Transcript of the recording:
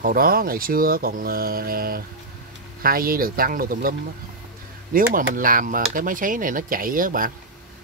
Hồi đó ngày xưa còn hai dây đường tăng đồ tùm lum. Nếu mà mình làm cái máy sấy này nó chạy á bạn.